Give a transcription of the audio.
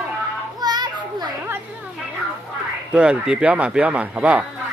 我要去买的话就要买。对啊，弟弟不要买，不要买，好不好？